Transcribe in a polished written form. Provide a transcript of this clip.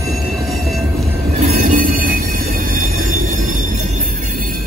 (no speech)